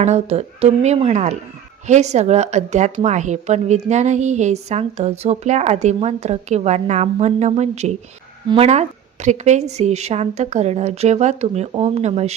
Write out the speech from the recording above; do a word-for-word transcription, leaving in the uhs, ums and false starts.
जाणवतं. तुम्ही म्हणाल, हे सगळं अध्यात्म आहे, पण विज्ञानही हेच सांगतं. झोपण्याआधी मंत्र किंवा नाम म्हणणं म्हणजे मनाची फ्रिक्वेन्सी शांत करणं. जेव्हा तुम्ही ओम नमः.